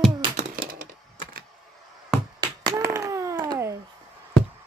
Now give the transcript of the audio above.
Five.